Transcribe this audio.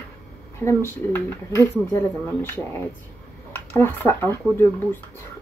بحال مش ال rythme ديالها زعما ماشي عادي، بحال خصها un coup de boost.